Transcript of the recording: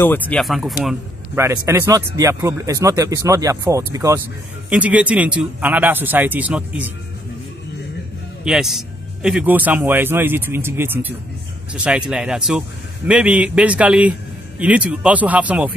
With their Francophone brothers, and it's not their problem. It's not their fault, because integrating into another society is not easy. Yes, if you go somewhere, it's not easy to integrate into society like that. So maybe basically you need to also have some of